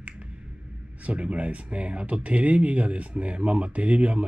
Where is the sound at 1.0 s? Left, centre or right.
Right.